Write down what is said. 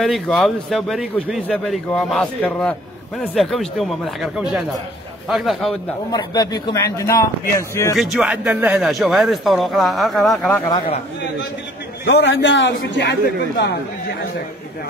باريكو، هاو نساو باريكو، شكون ينسى باريكو؟ ها معسكر، ما ننساكمش نتوما، ما نحقركمش أنا. هكذا خاوتنا. ومرحبا بكم عندنا bien sûr. وكي تجوا عندنا لهنا، شوف هاي restaurant، اقرا اقرا اقرا اقرا اقرا، دور هنا، تجي عندك بالله، تجي عندك.